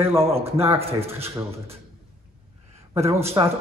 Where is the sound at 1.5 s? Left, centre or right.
Centre.